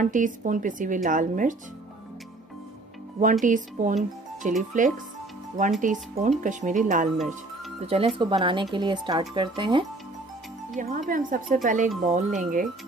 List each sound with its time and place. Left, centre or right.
0.0 s a woman's voice: centre
3.4 s a woman's voice: centre